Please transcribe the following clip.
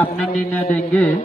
अपना निर्णय देंगे।